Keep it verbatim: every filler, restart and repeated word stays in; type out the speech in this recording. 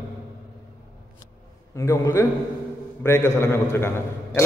இங்கே உங்களுக்கு பிரேக்கர்ஸ் எல்லாமே கொடுத்துருக்காங்க.